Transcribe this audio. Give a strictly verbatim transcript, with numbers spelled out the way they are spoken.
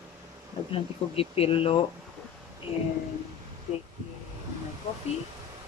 Daghan ko gipilo and taking my coffee.